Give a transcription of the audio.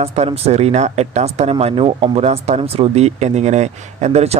സ്ഥാനം സെറീന, എട്ടാം സ്ഥാനം മനു, ഒമ്പതാം സ്ഥാനം ശ്രുതി എന്നിങ്ങനെ. എന്തായാലും.